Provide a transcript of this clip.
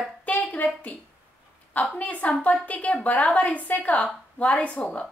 प्रत्येक व्यक्ति अपनी संपत्ति के बराबर हिस्से का वारिस होगा।